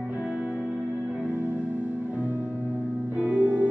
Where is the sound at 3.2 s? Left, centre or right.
Right.